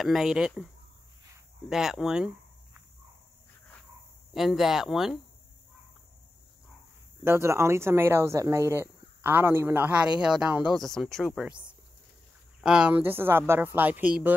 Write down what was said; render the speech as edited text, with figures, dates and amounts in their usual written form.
Made it. That one. And that one. Those are the only tomatoes that made it. I don't even know how they held on. Those are some troopers. This is our butterfly pea bush.